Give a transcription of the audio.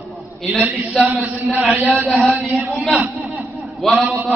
إن الإسلام سن أعياد هذه الأمة وربط.